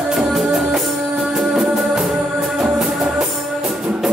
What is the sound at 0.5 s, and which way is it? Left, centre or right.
Music, centre.